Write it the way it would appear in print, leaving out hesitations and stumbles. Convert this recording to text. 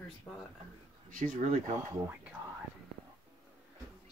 Her spot. She's really comfortable. Oh my god.